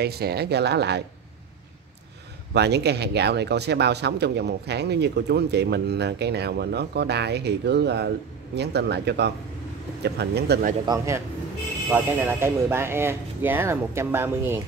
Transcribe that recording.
Cây sẽ ra lá lại. Và những cây hạt gạo này con sẽ bao sống trong vòng 1 tháng. Nếu như cô chú anh chị mình cây nào mà nó có đai thì cứ nhắn tin lại cho con, chụp hình nhắn tin lại cho con ha. Rồi cây này là cây 13E, giá là 130.000.